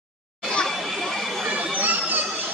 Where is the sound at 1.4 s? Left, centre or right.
Right.